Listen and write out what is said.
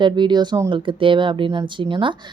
வீடியோஸும் உங்களுக்கு தேவை அப்படின்னு நினச்சிங்கன்னா.